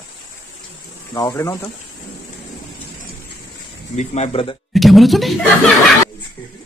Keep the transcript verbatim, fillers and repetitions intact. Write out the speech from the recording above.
गावाकडे नव्हता. Meet my brother. क्या बोला तूने?